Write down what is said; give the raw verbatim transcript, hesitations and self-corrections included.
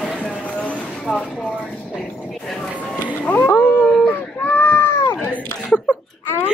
Oh my god!